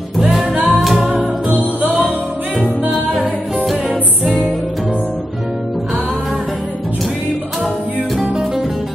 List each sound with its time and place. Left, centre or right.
0.2 s music: centre
1.5 s music: right